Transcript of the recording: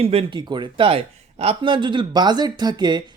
কিনবেন কি করে? তাই আপনার যদি বাজেট থাকে।